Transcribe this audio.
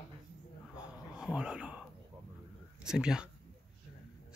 Oh là là. C'est bien.